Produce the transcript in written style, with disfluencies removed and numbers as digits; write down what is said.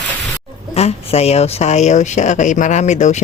Ah, sayaw-sayaw siya. Kay marami daw siya.